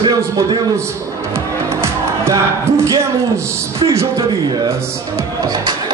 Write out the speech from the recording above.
Os modelos da Buguelos Bijuterias.